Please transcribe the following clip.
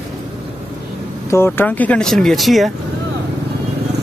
तो ट्रंक की कंडीशन भी अच्छी है।